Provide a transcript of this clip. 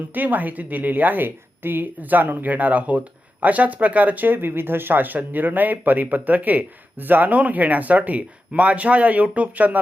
कोणती माहिती दिलेली आहे ती जाणून घेणार आहोत. अशाच प्रकारचे विविध शासन निर्णय, परिपत्रके जाणून घेण्यासाठी माझ्या या यूट्यूब चॅनल.